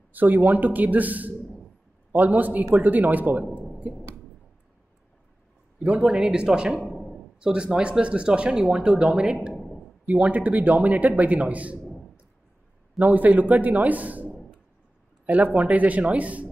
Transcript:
So you want to keep this almost equal to the noise power. Okay? You don't want any distortion. So this noise plus distortion, you want to dominate, you want it to be dominated by the noise. Now if I look at the noise, I love quantization noise.